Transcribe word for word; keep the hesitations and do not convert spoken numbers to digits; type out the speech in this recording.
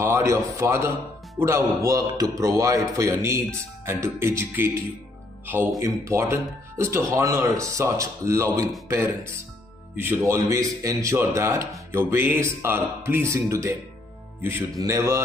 Hard your father would have worked to provide for your needs and to educate you. How important is to honor such loving parents. You should always ensure that your ways are pleasing to them. You should never